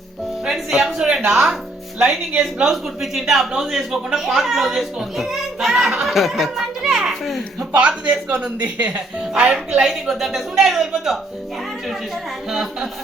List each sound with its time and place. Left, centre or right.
0.4 s speech: centre
2.7 s a child's voice: centre
7.7 s speech: right
9.8 s speech: centre
12.5 s speech: centre